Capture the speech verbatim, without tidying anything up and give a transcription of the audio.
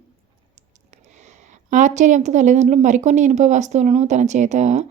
ఆశ్చర్యంతో తల్లిదండ్రులు మరికొన్ని ఇనుప వస్తువులను తన చేత.